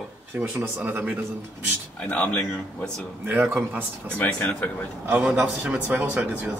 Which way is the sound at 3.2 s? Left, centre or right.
Right.